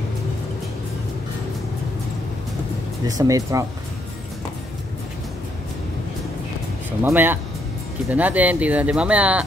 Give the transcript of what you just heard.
Dito sa may trunk. So mamaya, kita natin mamaya.